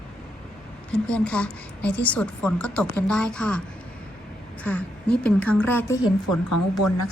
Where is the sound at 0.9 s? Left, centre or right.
Centre.